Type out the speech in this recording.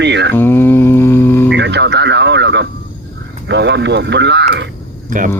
นี่แหละ ให้เขาเจ้าตัดเอา แล้วก็บอกว่าบวกบนล่าง ครับ